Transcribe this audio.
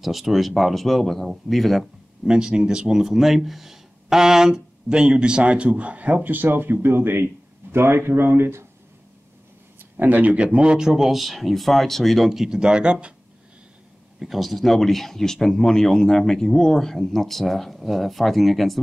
Tell stories about as well, but I'll leave it at mentioning this wonderful name. And then you decide to help yourself, you build a dike around it. And then you get more troubles and you fight, so you don't keep the dike up, because there's nobody, you spend money on making war and not fighting against the